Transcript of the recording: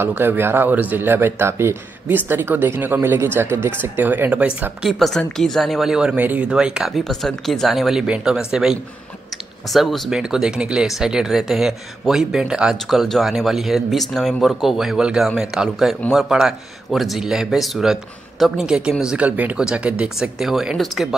तालुका व्यारा और जिला भाई तापी। 20 तारीख को देखने को मिलेगी, जाके देख सकते हो। एंड भाई सबकी पसंद की जाने वाली और मेरी भी भाई काफ़ी पसंद की जाने वाली बैंडों में से भाई सब उस बैंड को देखने के लिए एक्साइटेड रहते हैं। वही बैंड आजकल जो आने वाली है 20 नवंबर को वहीवल गांव में, तालुका उमरपाड़ा और जिला है भाई सूरत। तो अपनी के म्यूजिकल बैंड को जाके देख सकते हो। एंड उसके बाद।